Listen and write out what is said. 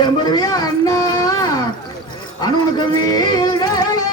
அண்ணா அண்ணனுக்கு வீடு.